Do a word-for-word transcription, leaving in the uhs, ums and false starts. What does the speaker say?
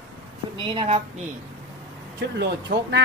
ชุดนี้นะครับนี่ ชุดโหลดโช้คหน้า